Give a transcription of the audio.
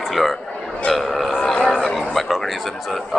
Particular microorganisms.